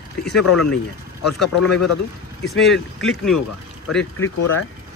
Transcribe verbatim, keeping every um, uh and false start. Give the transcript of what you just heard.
तो इसमें प्रॉब्लम नहीं है। और उसका प्रॉब्लम मैं बता दूँ, इसमें क्लिक नहीं होगा, पर ये क्लिक हो रहा है।